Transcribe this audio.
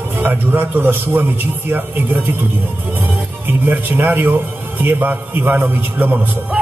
Ha giurato la sua amicizia e gratitudine. Il mercenario Yebat Ivanovich Lomonosov.